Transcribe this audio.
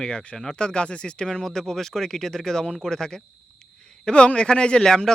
Action, অর্থাৎ গাছের সিস্টেমের মধ্যে প্রবেশ করে কীটেদেরকে দমন করে থাকে। এবং এখানে এই যে ল্যামডা